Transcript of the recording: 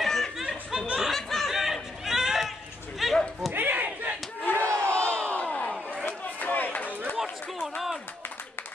What's going on?